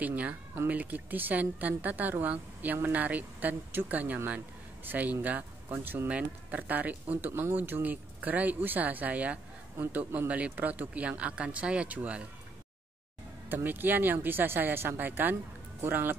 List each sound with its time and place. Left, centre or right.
0.0 s speech: centre
13.5 s speech: right